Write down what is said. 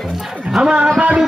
Ama apa.